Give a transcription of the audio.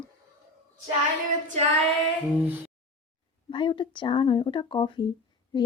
চায় নেবে চায়? ভাই, ওটা চা নয়, ওটা কফি।